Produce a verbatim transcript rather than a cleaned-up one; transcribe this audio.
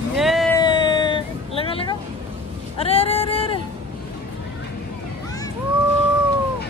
ये लगा लगा, अरे अरे अरे अरे।